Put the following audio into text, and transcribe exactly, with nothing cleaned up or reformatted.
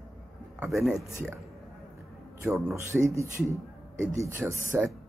A Venezia, giorno sedici e diciassette.